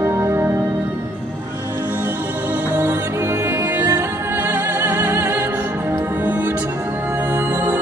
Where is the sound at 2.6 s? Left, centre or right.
Right.